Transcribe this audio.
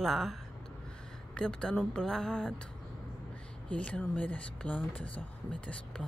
O tempo tá nublado. E ele tá no meio das plantas, ó. No meio das plantas.